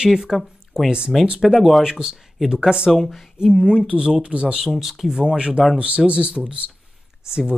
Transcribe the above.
Científica, conhecimentos pedagógicos, educação e muitos outros assuntos que vão ajudar nos seus estudos. Se